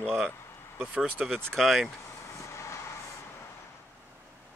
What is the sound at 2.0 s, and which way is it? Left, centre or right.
Vehicle, left.